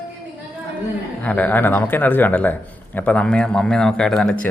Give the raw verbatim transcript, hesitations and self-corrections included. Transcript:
അല്ല അല്ല, നമുക്ക് എനർജി വേണ്ടല്ലേ? അപ്പോൾ നമ്മ മമ്മി നമുക്കായിട്ട് നല്ല.